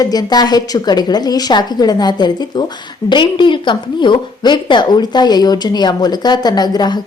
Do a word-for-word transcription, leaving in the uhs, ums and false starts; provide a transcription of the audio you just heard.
ದೇಶಾದ್ಯಂತ ಹೆಚ್ಚು ಕಡೆಗಳಲ್ಲಿ ಶಾಖೆಗಳನ್ನು ತೆರೆದಿದ್ದು, ಡ್ರೀಮ್ ಡೀಲ್ ಕಂಪನಿಯು ವಿವಿಧ ಉಳಿತಾಯ ಯೋಜನೆಯ ಮೂಲಕ ತನ್ನ ಗ್ರಾಹಕ.